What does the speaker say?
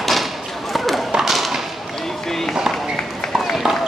Easy.